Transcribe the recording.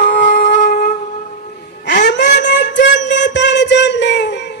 এমন একজন নেতার জন্যে।